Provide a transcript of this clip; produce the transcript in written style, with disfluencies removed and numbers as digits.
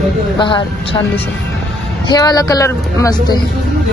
बाहेर छान दिसेल. हे वाला कलर मस्त आहे.